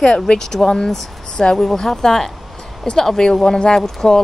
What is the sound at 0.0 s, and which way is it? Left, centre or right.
Speech, left.